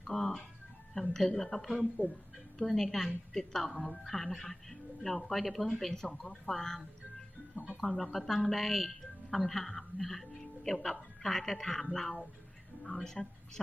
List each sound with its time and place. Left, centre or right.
0.1 s music: centre
0.9 s a woman's voice: left
1.4 s speech: centre
7.6 s music: right
7.9 s speech: centre